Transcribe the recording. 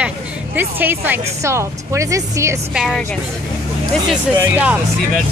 This tastes like salt. What is this? Sea asparagus. This is the stuff.